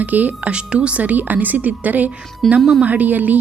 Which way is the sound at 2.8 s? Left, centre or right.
Right.